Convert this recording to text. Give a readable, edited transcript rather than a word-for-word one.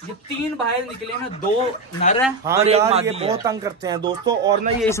ये 3 बाहर निकले हैं, 2 नर हैं और एक मादी है। हाँ यार, ये बहुत तंग करते हैं दोस्तों। और ना ये इस